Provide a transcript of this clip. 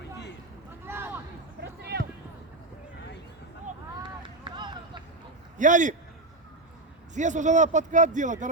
Ярик! Здесь уже надо подкат делать.